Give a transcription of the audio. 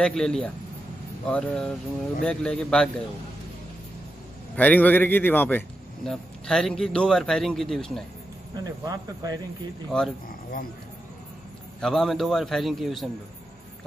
Bag ले लिया और बैग लेके भाग गए वो। फायरिंग वगैरह की थी वहाँ पे? फायरिंग की, दो बार फायरिंग की थी उसने। नहीं, वहाँ पे फायरिंग की थी और हवा में दो बार फायरिंग की उसने।